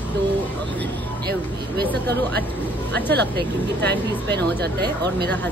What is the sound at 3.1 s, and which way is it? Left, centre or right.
Speech, right.